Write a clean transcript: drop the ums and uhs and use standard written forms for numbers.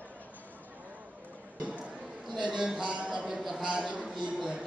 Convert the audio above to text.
ที่ได้เดินทางมาเป็นประธานในพิธีเปิด